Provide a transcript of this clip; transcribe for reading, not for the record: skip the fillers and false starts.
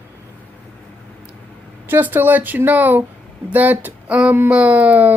Just to let you know that,